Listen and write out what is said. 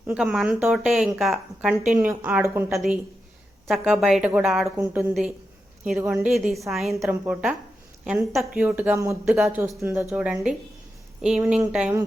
ఇంకా మనతోటే ఇంకా కంటిన్యూ ఆడుకుంటుంది, చక్కగా బయట కూడా ఆడుకుంటుంది. ఇదిగోండి, ఇది సాయంత్రం పూట ఎంత క్యూట్గా ముద్దుగా చూస్తుందో చూడండి. Evening time.